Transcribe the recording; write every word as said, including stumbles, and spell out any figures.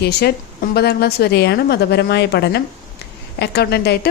ഒമ്പതാം ക്ലാസ് വരെയാണ് മതപരമായ പഠനം. അക്കൗണ്ടന്റായിട്ട്.